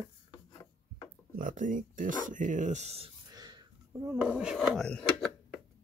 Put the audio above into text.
I think this is, I don't know which one.